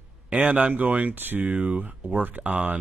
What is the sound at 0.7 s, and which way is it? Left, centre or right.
Speech, right.